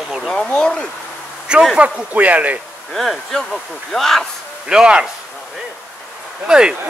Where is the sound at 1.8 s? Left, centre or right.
Right.